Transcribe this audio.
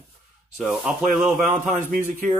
So I'll play a little Valentine's music here.